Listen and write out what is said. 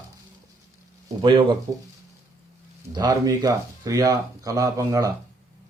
ಉಪಯೋಗಕ್ಕೂ ಧಾರ್ಮಿಕ ಕ್ರಿಯಾಕಲಾಪಗಳ.